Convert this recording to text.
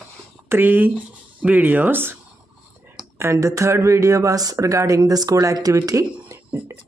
Three videos, and the third video was regarding the school activity.